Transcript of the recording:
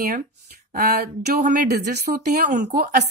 जो हमें डिजिट्स होते हैं उनको।